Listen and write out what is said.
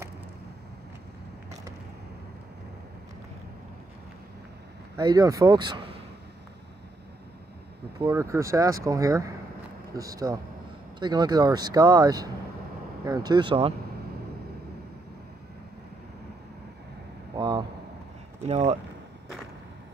How you doing, folks? Reporter Chris Haskell here. Just taking a look at our skies here in Tucson. Wow. You know,